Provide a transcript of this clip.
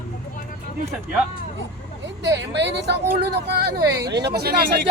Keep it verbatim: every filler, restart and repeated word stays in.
Hindi sadya. Hindi, mainit ang ulo ng ano eh. Hindi naman sinasadya.